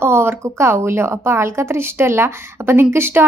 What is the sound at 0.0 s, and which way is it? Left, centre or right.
A woman's voice, right.